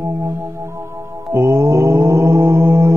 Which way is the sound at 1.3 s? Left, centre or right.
Right.